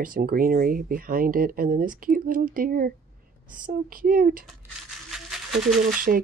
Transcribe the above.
There's some greenery behind it, and then this cute little deer. So cute. Pretty little shake.